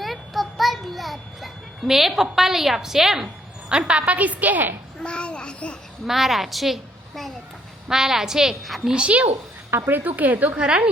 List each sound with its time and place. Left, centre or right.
0.0 s a sound: centre
2.3 s a woman's voice: centre
3.7 s a woman's voice: right
5.0 s a sound: left
6.1 s a woman's voice: centre
7.9 s a woman's voice: centre
8.9 s a woman's voice: right
9.6 s speech: right
9.9 s speech: right
10.6 s a woman's voice: right